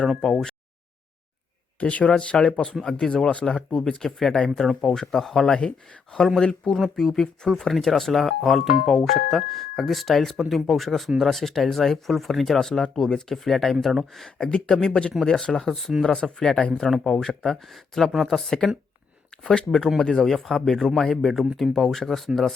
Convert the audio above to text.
मित्रांनो, पाहू केशवराज शाळेपासून अगदी जवळ असलेला हा 2 BHK flat आहे मित्रांनो, पाहू शकता. हॉल आहे. हॉलमधील पूर्ण POP फुल फर्निचर असलेला हॉल तुम्ही पाहू शकता. अगदी स्टाईल्स पण तुम्ही पाहू शकता, सुंदर असे स्टाईल्स आहे. फुल फर्निचर असलेला 2 BHK flat आहे मित्रांनो. अगदी कमी बजेटमध्ये असलेला हा सुंदर असा फ्लॅट आहे मित्रांनो, पाहू शकता. चला, आपण आता फर्स्ट बेडरूममध्ये जाऊया. हा बेडरूम आहे. बेडरूम तुम्ही पाहू शकता, सुंदर.